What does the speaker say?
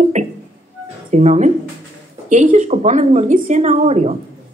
Συγγνώμη. Και είχε σκοπό να δημιουργήσει ένα όριο.